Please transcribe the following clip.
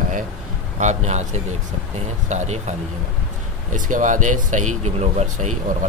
है, आप यहाँ से देख सकते हैं सारी खाली जगह। इसके बाद है सही जुमलों पर सही और।